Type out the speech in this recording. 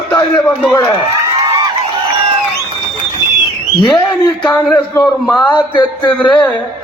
ಇದೆ ಬಂಧುಗಳೇ. ಏನ್ ಈ ಕಾಂಗ್ರೆಸ್ನವ್ರು ಮಾತೆತ್ತಿದ್ರೆ?